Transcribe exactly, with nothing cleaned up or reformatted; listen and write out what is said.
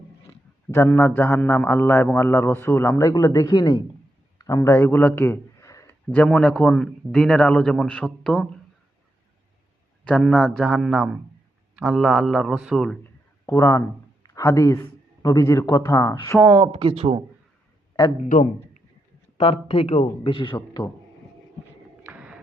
জান্নাত, জাহান্নাম, আল্লাহ এবং আল্লাহর রসুল, আমরা এগুলো দেখিনি। আমরা এগুলাকে যেমন এখন দিনের আলো যেমন সত্য, জান্নাত, জাহান্নাম, আল্লাহ, আল্লাহর রসুল, কোরআন, হাদিস, নবীজির কথা সব কিছু একদম তার থেকেও বেশি সত্য।